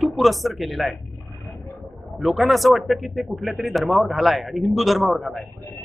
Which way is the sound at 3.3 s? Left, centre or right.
Right.